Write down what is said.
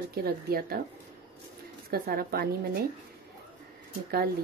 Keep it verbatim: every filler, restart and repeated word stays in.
करके रख दिया था, इसका सारा पानी मैंने निकाल लिया।